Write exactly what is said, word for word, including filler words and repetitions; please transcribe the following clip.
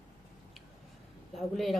লাউগুলো।